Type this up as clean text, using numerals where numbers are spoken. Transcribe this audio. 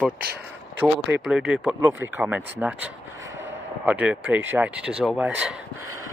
But to all the people who do put lovely comments and that, I do appreciate it as always.